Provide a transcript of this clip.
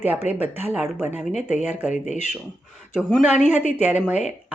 આપણે બધા લાડુ બનાવીને તૈયાર કરી દઈશું. જો હું નાની હતી ત્યારે મેં